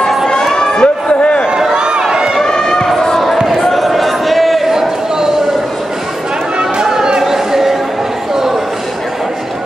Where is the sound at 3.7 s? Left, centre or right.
Centre.